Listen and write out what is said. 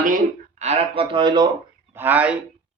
আর এক কথা হইলো ভাই,